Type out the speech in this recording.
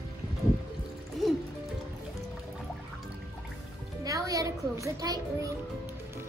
Now we have to close it tightly.